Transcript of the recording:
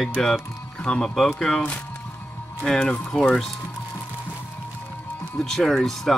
Egged up Kamaboko, and of course the cherry